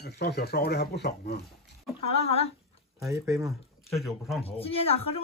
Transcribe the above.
烧雪烧的还不少呢。好了好了，来一杯嘛，这酒不上头。今天咋喝这么？